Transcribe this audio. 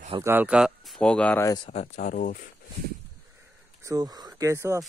हल्का हल्का फॉग आ रहा है चारों ओर। सो कैसे हो आप?